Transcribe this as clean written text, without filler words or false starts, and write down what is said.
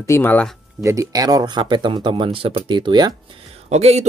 Nanti malah jadi error HP teman-teman seperti itu ya. Oke, itu.